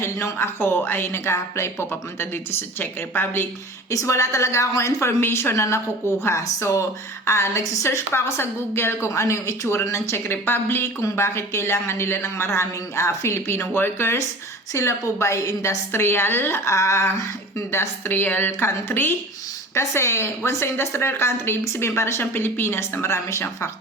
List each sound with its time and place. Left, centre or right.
0.0 s speech: left
3.9 s a woman's voice: left